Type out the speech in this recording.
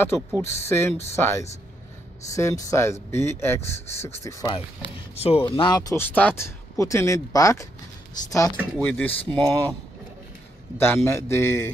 To put same size BX65. So now to start putting it back, start with the small diameter, the